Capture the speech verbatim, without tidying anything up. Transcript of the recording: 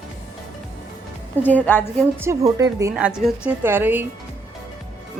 তো যে আজকে হচ্ছে ভোটের দিন, আজকে হচ্ছে তেরোই।